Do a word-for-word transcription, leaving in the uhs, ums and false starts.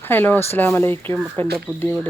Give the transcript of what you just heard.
Hello, അസ്സലാമു അലൈക്കും. അപ്പം എന്റെ പുതിയ വീട്.